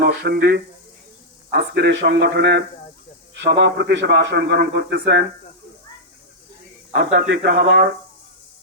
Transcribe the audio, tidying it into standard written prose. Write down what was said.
নরসিংদী আজকের এই সংগঠনের সভাপতি হিসেবে আসন গ্রহণ করতেছেন আধ্যাত্মিক রাহবার।